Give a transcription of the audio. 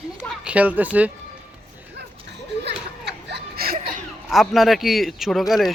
খেলতেছে। আপনারা কি ছোটকালে?